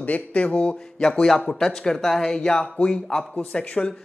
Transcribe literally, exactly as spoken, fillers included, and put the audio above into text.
देखते हो या कोई आपको टच करता है या कोई आपको सेक्सुअल।